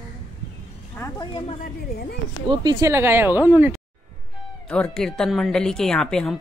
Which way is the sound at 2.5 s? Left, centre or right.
Centre.